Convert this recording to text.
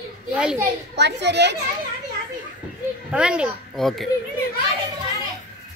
7. What's your age? 12. Okay.